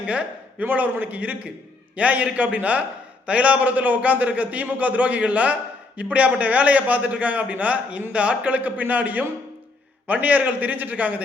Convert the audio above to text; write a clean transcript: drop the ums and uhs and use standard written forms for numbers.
அங்க விமலவர்மனுக்கு இருக்கு. ஏன் இருக்கு அப்படின்னா, தைலாபுரத்தில் உட்கார்ந்து இருக்க திமுக துரோகிகள்லாம் இப்படியாப்பட்ட வேலையை பார்த்துட்டு இருக்காங்க அப்படின்னா, இந்த ஆட்களுக்கு பின்னாடியும் வன்னியர்கள் தெரிஞ்சிட்டு இருக்காங்க.